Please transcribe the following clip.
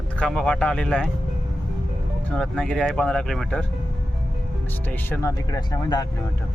खांबा फाटा आलेला आहे. इथून रत्नागिरी आहे 15 किलोमीटर, स्टेशन अलीकडे असल्यामुळे 10 किलोमीटर.